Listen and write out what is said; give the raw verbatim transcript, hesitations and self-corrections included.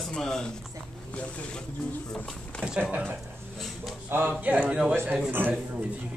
Some uh, I could use for. Um, yeah, you know what, if, if you.